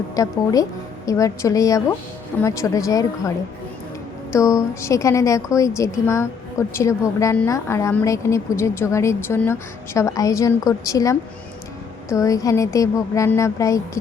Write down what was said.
পরে এবার চলে যাব আমার ছোটো জায়ের ঘরে। তো সেখানে দেখো এই জেঠিমা করছিল ভোগ রান্না, আর আমরা এখানে পুজোর জোগাড়ের জন্য সব আয়োজন করছিলাম। তো এখানেতে ভোগ রান্না প্রায়।